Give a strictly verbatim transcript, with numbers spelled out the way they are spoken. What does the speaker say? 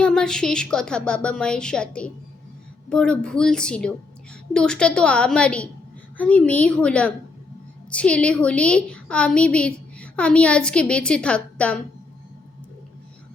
আমার শেষ কথা বাবা মায়ের সাথে। বড় ভুল ছিল, দোষটা তো আমারই। আমি মেয়ে হলাম, ছেলে হলে আমি আমি আজকে বেঁচে থাকতাম।